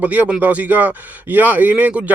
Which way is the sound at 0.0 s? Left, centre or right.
Right.